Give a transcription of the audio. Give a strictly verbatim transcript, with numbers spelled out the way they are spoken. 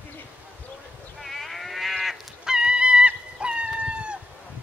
(no speech)